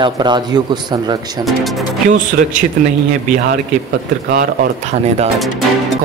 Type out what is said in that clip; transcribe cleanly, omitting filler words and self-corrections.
अपराधियों को संरक्षण। क्यों सुरक्षित नहीं है बिहार के पत्रकार और थानेदार?